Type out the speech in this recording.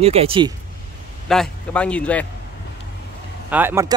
Như kẻ chỉ. Đây, các bác nhìn cho em. Đấy, mặt.